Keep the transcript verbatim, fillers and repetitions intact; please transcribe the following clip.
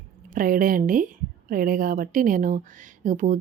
Friday అండి, Friday కాబట్టి నేను పూజ.